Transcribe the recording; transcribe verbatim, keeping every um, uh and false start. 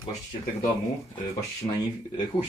Właściciel tego domu, y, właściciel na niej huśtw.